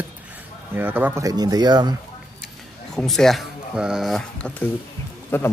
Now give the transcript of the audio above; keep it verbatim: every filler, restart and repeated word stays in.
Thì các bác có thể nhìn thấy khung xe và các thứ rất là.